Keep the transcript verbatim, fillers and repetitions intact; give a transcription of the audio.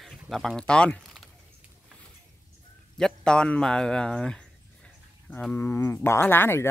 Là bằng ton, vách ton mà um, bỏ lá này.